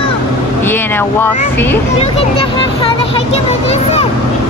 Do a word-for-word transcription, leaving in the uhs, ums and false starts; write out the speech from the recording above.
جينا وافي. هذا حق مدرسة.